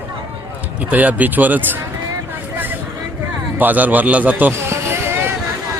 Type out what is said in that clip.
इथं या बीचवरच बाजार भरला जातो.